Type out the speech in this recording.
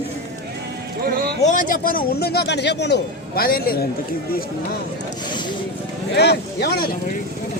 పోవని చెప్పాను, ఉండు ఇంకా గంట సేపు ఉండు, బాధేం లేదు. ఏమన్నా?